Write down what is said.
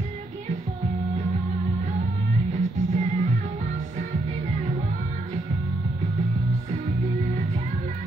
Looking for. Said I want something that I want, something that I tell.